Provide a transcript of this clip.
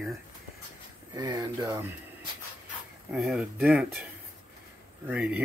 Here, and I had a dent right here.